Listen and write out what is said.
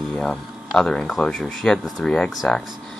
other enclosure, she had the 3 egg sacs.